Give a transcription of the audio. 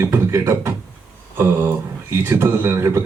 ಇಬ್ಬರು ಗೆಟಪ್ ಈ ಚಿತ್ರದಲ್ಲಿ ನಾನು ಹೇಳ್ಬೇಕು.